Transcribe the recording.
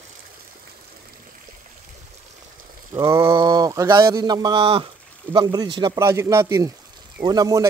So, kagaya rin ng mga ibang bridge na project natin, una muna.